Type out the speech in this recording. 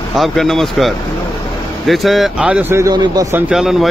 आपका नमस्कार। जैसे आज से जो बस संचालन।